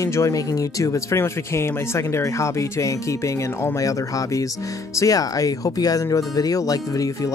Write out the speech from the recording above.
Enjoy making YouTube. It's pretty much became a secondary hobby to antkeeping and all my other hobbies. So yeah, I hope you guys enjoyed the video. Like the video if you